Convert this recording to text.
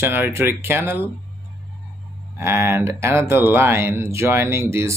Auditory canal, and another line joining these.